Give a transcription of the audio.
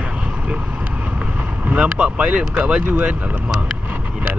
Nampak pilot buka baju kan. Alamak, ni dah.